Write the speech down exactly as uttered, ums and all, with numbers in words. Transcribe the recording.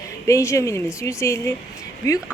Benjamin'imiz yüz elli. Büyük.